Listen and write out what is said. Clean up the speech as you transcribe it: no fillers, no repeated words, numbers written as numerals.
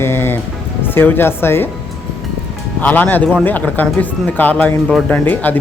Save చేస్తాయి. అలానే అదిగోండి అక్కడ కనిపిస్తుంది కార్లాగిన్ రోడ్డు అండి. అది.